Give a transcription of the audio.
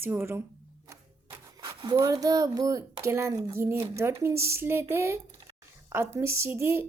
İstiyorum. Bu arada bu gelen yeni 4 minişle de 67.